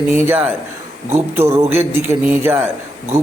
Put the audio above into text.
নিয়ে যায়, গুপ্ত রোগের দিকে নিয়ে যায়।